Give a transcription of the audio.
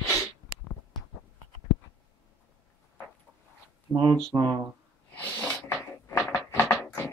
Mocno.